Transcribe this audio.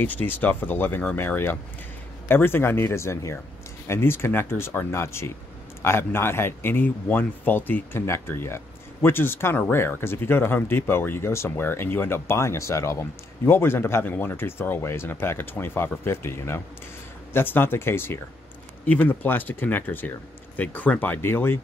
HD stuff for the living room area. Everything I need is in here. And these connectors are not cheap. I have not had any one faulty connector yet, which is kind of rare because if you go to Home Depot or you go somewhere and you end up buying a set of them, you always end up having one or two throwaways in a pack of 25 or 50, you know? That's not the case here. Even the plastic connectors here, they crimp ideally.